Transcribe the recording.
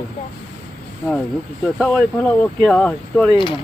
Tsis tuaj, txhob ua li pog laus ua kiag os, tsis tuaj li.